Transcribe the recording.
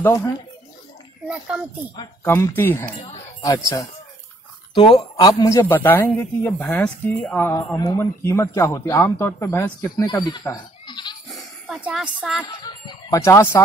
हैं? न, कमती। कमती हैं। अच्छा, तो आप मुझे बताएंगे कि ये भैंस की अमूमन कीमत क्या होती है? आमतौर पर भैंस कितने का बिकता है? 50-60। 50-60।